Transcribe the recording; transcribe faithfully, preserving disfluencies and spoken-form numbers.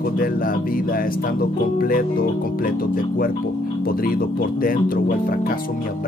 De la vida, estando completo, completo de cuerpo, podrido por dentro, o el fracaso me abraza.